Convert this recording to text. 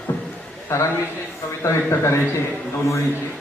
सरांविषयी कविता व्यक्त करायची आहे, दोन ओळींची.